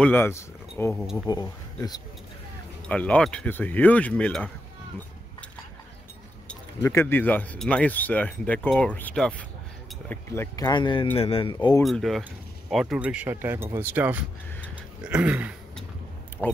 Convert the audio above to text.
Olas. Oh, it's a lot. It's a huge mela. Look at these nice decor stuff, like cannon and then old auto rickshaw type of a stuff.